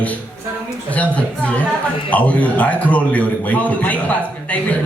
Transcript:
Prashant sir. ಅವ್ರಿಗೆ back rho ಅಲ್ಲಿ ಅವ್ರಿಗೆ ಮೈಕ್ ಹೌದು, ಮೈಕ್ ಕೊಟ್ಟಿಲ್ಲ. ಪಾಸ್ ಮಾಡಿ ದಯವಿಟ್ಟು.